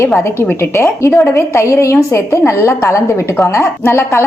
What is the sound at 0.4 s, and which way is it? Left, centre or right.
A woman's voice, left.